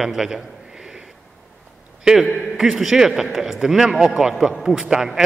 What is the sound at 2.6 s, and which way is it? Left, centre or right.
A man's voice, centre.